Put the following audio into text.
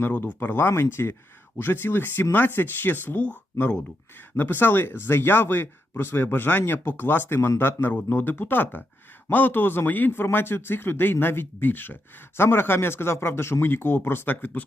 Народу в парламенті, уже цілих 17 ще слуг народу написали заяви про своє бажання покласти мандат народного депутата. Мало того, за моєю інформацією, цих людей навіть більше. Сам Арахамія сказав, правда, що ми нікого просто так відпускати.